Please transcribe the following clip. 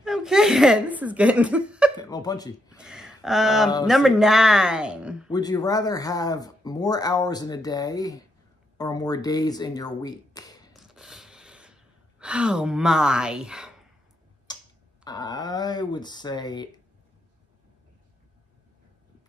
Okay, this is getting a little punchy. Number 9. Would you rather have more hours in a day or more days in your week? Oh my. I would say